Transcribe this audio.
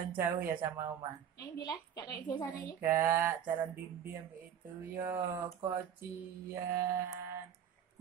Jauh ya sama Oma. Yang bilang gak kayak biasanya ya. Enggak, jalan diem-diem itu yo kocian.